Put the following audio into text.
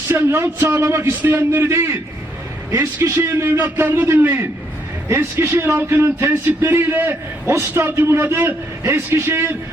Rant sağlamak isteyenleri değil, Eskişehir'in evlatlarını dinleyin. Eskişehir halkının tensipleriyle o stadyumun adı Eskişehir.